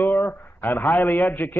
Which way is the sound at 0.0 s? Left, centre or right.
Left.